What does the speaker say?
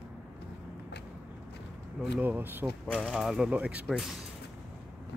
Lulu Super, Lulu Express.